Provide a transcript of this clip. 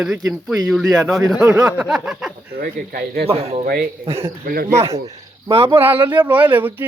ได้กินปุ๋ยยูเรียเนาะพี่น้องเนาะ ไปไว้ไกลๆ เด้อ ส่งมาไว้ มันเรื่อง มาบ่ทันแล้วเรียบร้อยเลยเมื่อกี้